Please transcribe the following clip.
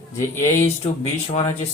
যে এ is to B সমান হচ্ছে।